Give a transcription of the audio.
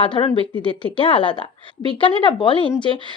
সাধারণ ব্যক্তিদের থেকে আলাদা। বিজ্ঞানীরা বলেন যে